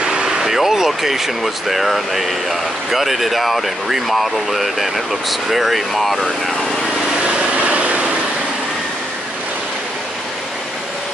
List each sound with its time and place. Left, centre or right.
0.0 s vehicle: centre
0.5 s speech: centre
7.2 s vehicle: right